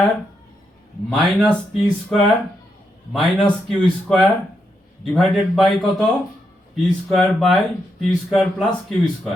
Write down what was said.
Minus P square minus Q square divided by কত? P square by P square plus Q square.